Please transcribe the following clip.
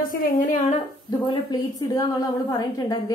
ഇത് എങ്ങനെയാണ് ഇതുപോലെ പ്ലീറ്റ്സ് ഇടുക എന്നുള്ളത് നമ്മൾ പറഞ്ഞിട്ടുണ്ടായിരുന്നു.